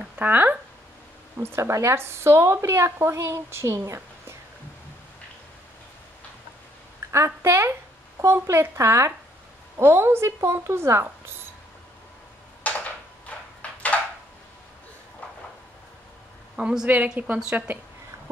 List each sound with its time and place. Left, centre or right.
0.0 s speech: right
1.4 s a woman's voice: right
7.1 s a woman's voice: right
12.6 s a sound: left
16.5 s a woman's voice: centre